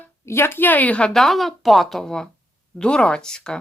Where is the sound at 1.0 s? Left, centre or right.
Centre.